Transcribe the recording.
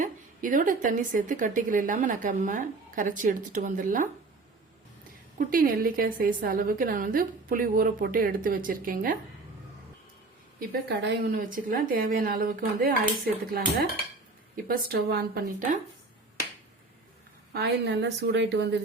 இதோட தண்ணி சேர்த்து கட்டிகள் இல்லாமல் நான் கரைச்சி எடுத்துட்டு வந்துடலாம். குட்டி நெல்லிக்காய் சைஸ் அளவுக்கு நான் வந்து புளி ஊற போட்டு எடுத்து வச்சிருக்கேங்க. இப்போ கடாய் ஒன்று வச்சுக்கலாம். தேவையான அளவுக்கு வந்து ஆயில் சேர்த்துக்கலாங்க. இப்போ ஸ்டவ் ஆன் பண்ணிட்டேன். ஆயில் நல்லா சூடாயிட்டு வந்துருச்சு.